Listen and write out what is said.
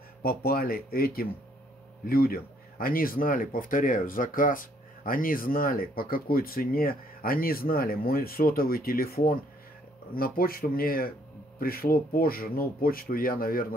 Попали этим людям. Они знали, повторяю, заказ, они знали, по какой цене, они знали мой сотовый телефон. На почту мне пришло позже, но почту я, наверное,